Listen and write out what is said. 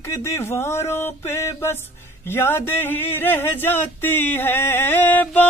दीवारों पे बस यादें ही रह जाती है।